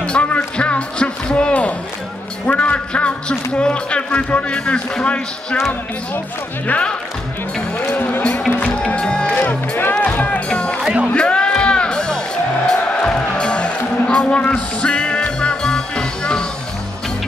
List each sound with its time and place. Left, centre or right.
0.0 s music: left
2.4 s speech: left
7.9 s speech: left
8.7 s music: left
9.4 s music: left
10.0 s music: left
10.5 s music: centre
10.8 s music: centre
11.1 s music: centre